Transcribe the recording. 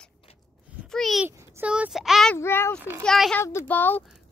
3. So let's add round 3. I have the ball.